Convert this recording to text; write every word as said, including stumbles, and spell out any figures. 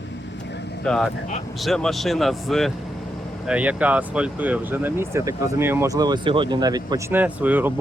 Так, вже машина, з, е, яка асфальтує, вже на місці. Я так розумію, можливо, сьогодні навіть почне свою роботу.